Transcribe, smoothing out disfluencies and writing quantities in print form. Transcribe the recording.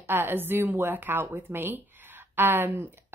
A Zoom workout with me.